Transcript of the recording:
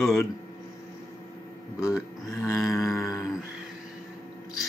Good. But.